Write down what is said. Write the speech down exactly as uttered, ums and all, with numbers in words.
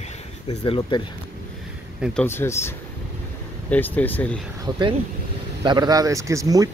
Desde el hotel. Entonces, este es el hotel. La verdad es que es muy